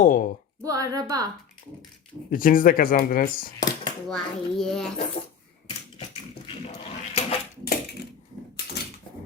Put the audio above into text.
Bu araba. İkiniz de kazandınız. Vay yes.